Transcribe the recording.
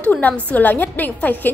Thủ năm xưa lão nhất định phải khiến.